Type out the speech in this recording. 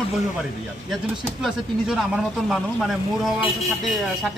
বহিব পাৰিবি ইয়াত। ইয়াত যোনটো চিটটো আছে, তিনিজন আমাৰ মতন মানুহ, মানে মোৰ হোৱা 60।